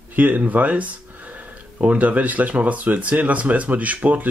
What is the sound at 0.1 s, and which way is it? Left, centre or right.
Speech, right.